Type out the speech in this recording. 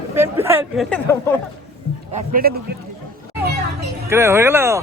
Plate ফেলে দেবো। এক প্লেটে দু প্লেট। হয়ে গেল।